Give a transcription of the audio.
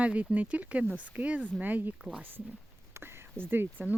Навіть не тільки носки з неї класні. Ось дивіться, ну.